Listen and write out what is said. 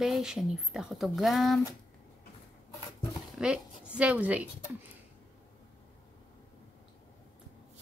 שאני אפתח אותו גם. וזהו זה.